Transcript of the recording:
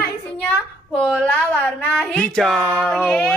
Isinya bola warna hijau. Hijau.